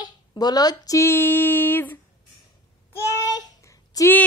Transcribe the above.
बोलो चीज। चीज।